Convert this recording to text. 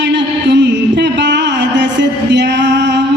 മണക്കും പ്രഭാത സദ്യ.